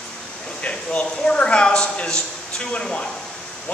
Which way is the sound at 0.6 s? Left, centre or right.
Left.